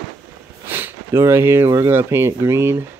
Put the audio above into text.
Go right here, we're going to paint it green.